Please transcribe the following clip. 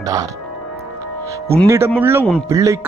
உன்னிடமுள்ள உன் பிள்ளைக்கு.